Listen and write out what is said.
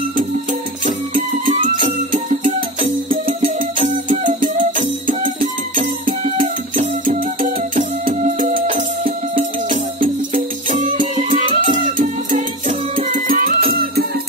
(no speech)